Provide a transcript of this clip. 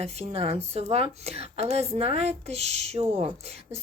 Фінансова. Але знаєте що? Ну,